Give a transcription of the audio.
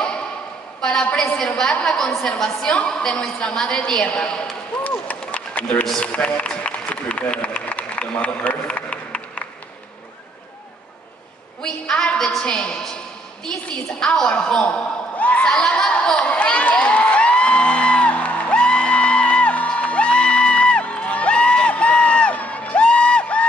Para preservar la conservación de nuestra madre tierra. And the respect to prevent the Mother Earth. We are the change. This is our home. Salamat po, Philippines.